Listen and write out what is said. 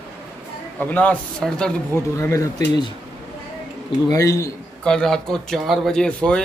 अब ना सर दर्द बहुत हो रहा है मेरा तेज, क्योंकि भाई कल रात को 4 बजे सोए।